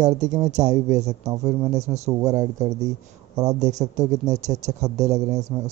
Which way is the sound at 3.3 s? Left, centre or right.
Centre.